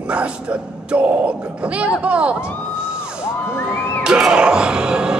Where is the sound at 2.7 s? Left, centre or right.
Centre.